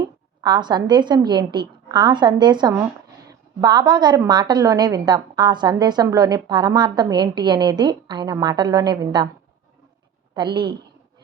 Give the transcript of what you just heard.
ఆ సందేశం ఏంటి? ఆ సందేశం బాబాగారి మాటల్లోనే విందాం. ఆ సందేశంలోని పరమార్థం ఏంటి అనేది ఆయన మాటల్లోనే విందాం. తల్లి.